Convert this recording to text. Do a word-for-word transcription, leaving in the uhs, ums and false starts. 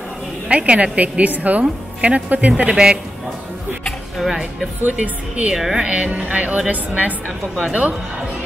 I cannot take this home. Cannot put into the bag. Alright, the food is here and I ordered smashed avocado.